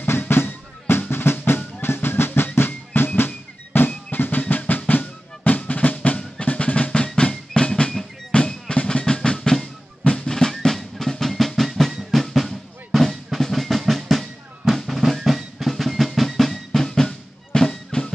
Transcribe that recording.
(no speech)